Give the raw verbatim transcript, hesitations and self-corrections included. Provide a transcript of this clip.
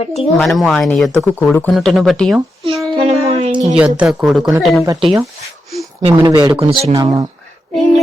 మనము ఆయన యొద్దకు కూడుకొనుటను బట్టి మనము ఆయన యొద్ద కూడుకొనుటను బట్టి మిమ్మను వేడుకొనుచున్నాము.